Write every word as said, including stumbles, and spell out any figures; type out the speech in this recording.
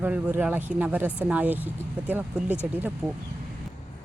இவள் ஒரு அழகி, நவரச நாயகி. பற்றியெல்லாம் புல்லு செடியில் பூ.